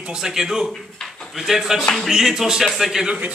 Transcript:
Ton sac à dos. Peut-être as-tu oublié ton cher sac à dos que tu